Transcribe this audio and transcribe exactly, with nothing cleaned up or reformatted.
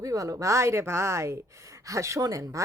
খুবই ভালো। ভাই রে ভাই, হ্যাঁ শোনেন ভাই।